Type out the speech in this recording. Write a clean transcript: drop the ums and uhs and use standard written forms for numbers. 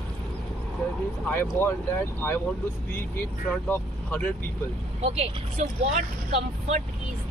That means I want to speak in front of 100 people. Okay, so what comfort is